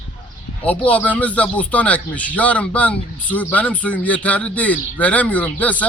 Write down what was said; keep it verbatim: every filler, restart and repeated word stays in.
O bu abimiz de bostan ekmiş. Yarın ben su, benim suyum yeterli değil, veremiyorum dese.